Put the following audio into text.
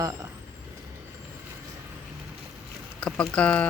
Kapag ka.